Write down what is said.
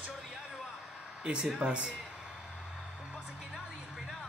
Ese pase.